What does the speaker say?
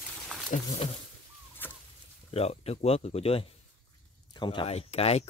Rồi, đất quớt rồi cô chú ơi. Không sập. Cái.